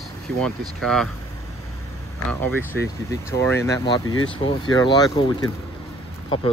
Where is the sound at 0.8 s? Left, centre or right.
Centre.